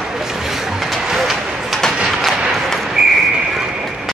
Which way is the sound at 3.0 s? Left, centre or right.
Centre.